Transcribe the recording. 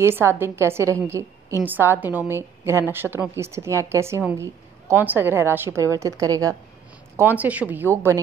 ये 7 दिन कैसे रहेंगे, इन 7 दिनों में ग्रह नक्षत्रों की स्थितियां कैसी होंगी, कौन सा ग्रह राशि परिवर्तित करेगा, कौन से शुभ योग बनेंगे।